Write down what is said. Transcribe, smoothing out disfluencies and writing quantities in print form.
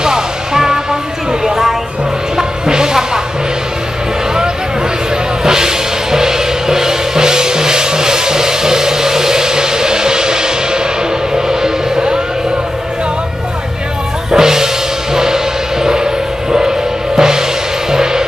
请赶紧进入庙内，这摆去参拜。